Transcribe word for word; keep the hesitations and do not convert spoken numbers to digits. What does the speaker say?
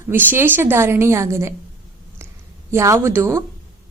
ವಿಶೇಷ ಧಾರಣೆಯಾಗಿದೆ. ಯಾವುದು?